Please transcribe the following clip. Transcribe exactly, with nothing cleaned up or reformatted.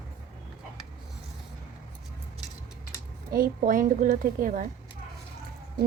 এই পয়েন্টগুলো থেকে এবার।